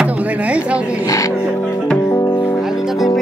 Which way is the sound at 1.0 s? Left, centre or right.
Left.